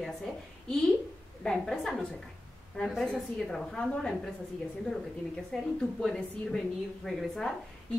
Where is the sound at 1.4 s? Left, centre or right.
Centre.